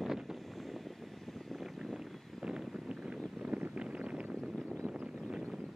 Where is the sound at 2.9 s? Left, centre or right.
Centre.